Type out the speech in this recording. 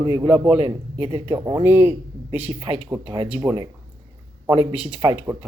এগুলা বলেন, এদেরকে অনেক বেশি ফাইট করতে হয় জীবনে, অনেক বেশি ফাইট করতে হয়।